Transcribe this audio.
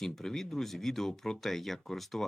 Всім привіт, друзі! Відео про те, як користуватися.